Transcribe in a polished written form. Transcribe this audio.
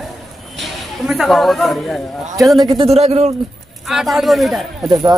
बहुत बढ़िया यार। चलो ना, कितने दूर है? 700-800 मीटर। अच्छा।